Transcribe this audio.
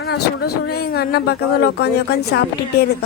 நான் சுட சுட எங்கள் அண்ணன் பக்கத்தில் உட்காந்து உட்காந்து சாப்பிட்டுட்டே இருக்கேன்.